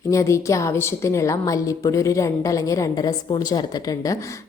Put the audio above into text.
ഇനി അതിലേക്ക് ആവശ്യത്തിനുള്ള മല്ലിപ്പൊടി ഒരു 2 അല്ലെങ്കിൽ 2.5 സ്പൂൺ ചേർത്തിട്ടുണ്ട്.